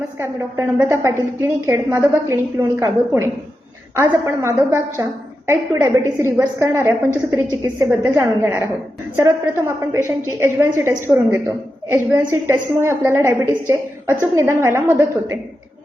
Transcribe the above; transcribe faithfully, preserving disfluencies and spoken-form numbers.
नमस्कार, मी doctor Namrata Patil, clinic head, Madhavbaug clinic, Loni Kalbhor, Pune. आज आपण माधवबागच्या type two diabetes reverse करणाऱ्या पंचसूत्री चिकित्सेबद्दल जाणून घेणार आहोत. सर्वात प्रथम आपण पेशंटची H B C taste करून घेतो. एच बी सी टेस्टमुळे आपल्याला डायबिटीसचे अचूक निदान व्हायला मदत होते.